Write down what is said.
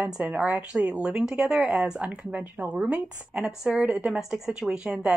Benson are actually living together as unconventional roommates, an absurd domestic situation that